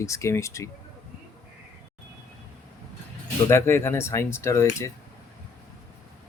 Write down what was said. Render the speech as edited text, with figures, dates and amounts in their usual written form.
Chemistry. তো দেখো, এখানে সায়েন্সটা রয়েছে।